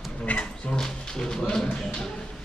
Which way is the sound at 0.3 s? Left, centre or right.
Left.